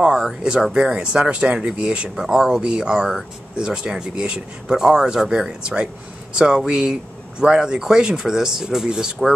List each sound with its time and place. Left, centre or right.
0.0 s speech: centre
2.2 s speech: centre